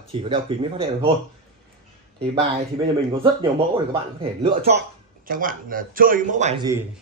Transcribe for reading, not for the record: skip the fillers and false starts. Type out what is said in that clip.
Chỉ có đeo kính mới phát hiện được thôi. Thì bài thì bây giờ mình có rất nhiều mẫu để các bạn có thể lựa chọn cho các bạn chơi cái mẫu bài gì.